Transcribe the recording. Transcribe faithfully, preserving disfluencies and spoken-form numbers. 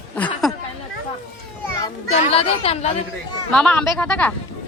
त्यांना दे, त्यांना दे. मामा, आंबे खाता का?